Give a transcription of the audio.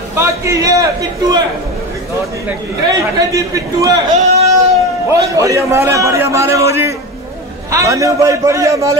बाकी ये पिट्टू है, 23 केजी पिट्टू है। बढ़िया माल है, बढ़िया माल है वो जी। अनु भाई बढ़िया माल।